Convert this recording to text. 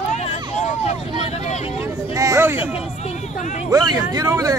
William! William, get over there.